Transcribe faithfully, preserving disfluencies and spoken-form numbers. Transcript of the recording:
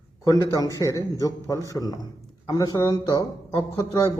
খণ্ডিত অংশের যোগফল শূন্য। আমরা সাধারণত অক্ষত্রয়।